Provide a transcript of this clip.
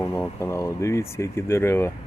Каналу. Дивіться, які дерева.